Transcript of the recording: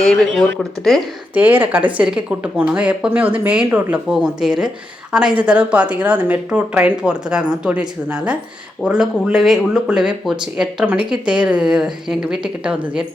தேவி ஓர் கொடுத்துட்டு தேரை கடைசி வரைக்கும் கூப்பிட்டு போனோங்க. எப்போவுமே வந்து மெயின் ரோட்டில் போகும் தேர். ஆனால் இந்த தடவை பார்த்திங்கன்னா அந்த மெட்ரோ ட்ரெயின் போகிறதுக்காக வந்து தோண்டி வச்சதுனால ஓரளவுக்கு உள்ளுக்குள்ளவே போச்சு. 8:30 மணிக்கு தேர் எங்கள் வீட்டுக்கிட்ட வந்தது.